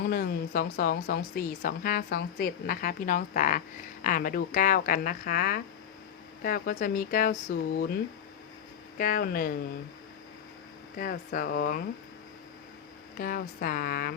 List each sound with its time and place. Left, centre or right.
0.1 s speech: left
10.9 s speech: left
13.1 s speech: left